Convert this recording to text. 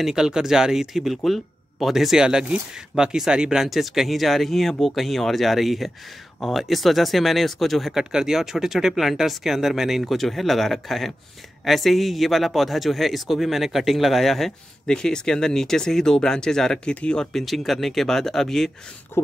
निकल कर जा रही थी बिल्कुल पौधे से अलग ही, बाकी सारी ब्रांचेज कहीं जा रही हैं, वो कहीं और जा रही है। और इस वजह से मैंने इसको जो है कट कर दिया और छोटे छोटे प्लांटर्स के अंदर मैंने इनको जो है लगा रखा है। ऐसे ही ये वाला पौधा जो है इसको भी मैंने कटिंग लगाया है। देखिए इसके अंदर नीचे से ही दो ब्रांचेज आ रखी थी और पिंचिंग करने के बाद अब ये खूब।